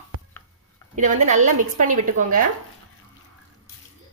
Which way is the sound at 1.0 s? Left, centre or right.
Right.